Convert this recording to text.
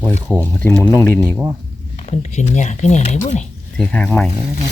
โอ้ยโค้งมันสิหมุนลงดินอีกวะ เพิ่นขึ้นยากขึ้นอย่างไรบ่นี่ ถือหากใหม่